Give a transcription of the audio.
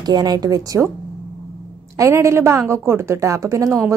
ചെയ്യാനായിട്ട് വെച്ചു. അതിനിടയിൽ ബാങ്കൊക്കെ കൊടുത്തിട്ടാ. അപ്പോൾ പിന്നെ നോമ്പ്.